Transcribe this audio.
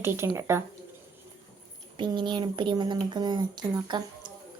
കിട്ടിയിട്ടുണ്ട് കേട്ടോ. അപ്പം ഇങ്ങനെയാണ് പിരിയുമ്പോൾ നമുക്ക് നോക്കി നോക്കാം.